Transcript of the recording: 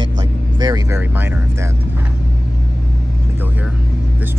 Like very, very minor, if that. Let me go here. This